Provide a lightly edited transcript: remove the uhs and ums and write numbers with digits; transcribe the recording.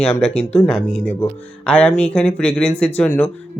আমরা কিন্তু নামিয়ে নেব। আর আমি এখানে ফ্রেগ্রেন্সের জন্য